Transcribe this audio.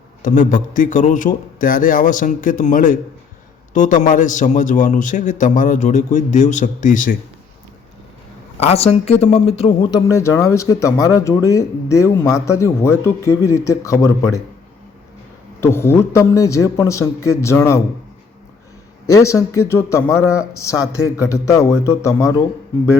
તમે ભક્તિ કરો છો ત્યારે આવા સંકેત મળે તો તમારે સમજવાનું છે કે તમારા જોડે કોઈ દેવ શક્તિ છે. આ સંકેતમાં મિત્રો હું તમને જણાવીશ કે તમારા જોડે દેવ માતાજી હોય તો કેવી રીતે ખબર પડે. તો હું તમને જે પણ સંકેત જણાવું એ સંકેત જો તમારા સાથે ઘટતા હોય તો તમારો બેડો.